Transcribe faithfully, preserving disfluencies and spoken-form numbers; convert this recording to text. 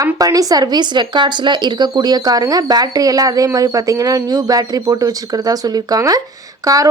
Company service ரெக்கார்ட்ஸில் இருக்கக்கூடிய காருங்க. Battery எல்லாம் அதே மாதிரி பார்த்தீங்கன்னா நியூ பேட்டரி போட்டு வச்சிருக்கிறதா சொல்லியிருக்காங்க. கார்.